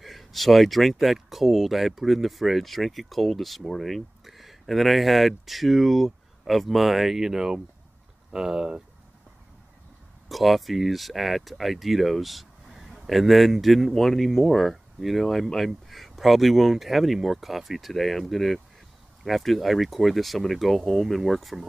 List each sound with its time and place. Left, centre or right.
0.0 s speech: centre
10.2 s speech: centre